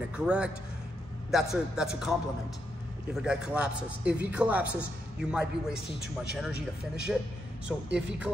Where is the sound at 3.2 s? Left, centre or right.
Centre.